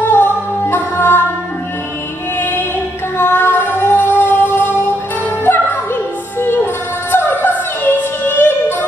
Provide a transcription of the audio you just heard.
難如舊。骨年少，再不是前。